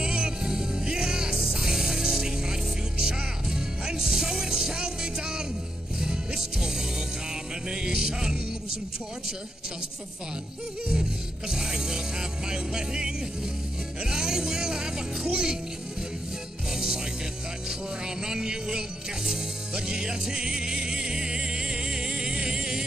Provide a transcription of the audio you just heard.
Yes, I can see my future, and so it shall be done. It's total domination with some torture just for fun. 'Cause I will have my wedding, and I will have a queen. Once I get that crown on, you will get the guillotine.